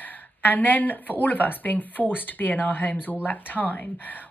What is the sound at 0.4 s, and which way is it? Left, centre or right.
Speech, left.